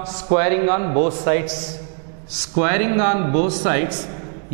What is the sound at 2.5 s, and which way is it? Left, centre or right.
Speech, centre.